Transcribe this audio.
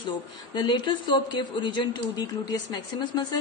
Slope. The lateral slope gives origin to the gluteus maximus muscle.